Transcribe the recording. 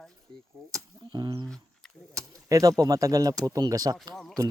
Ito po, matagal na po itong gasak.